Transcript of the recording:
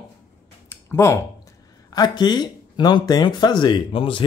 Bom, aqui não tem o que fazer. Vamos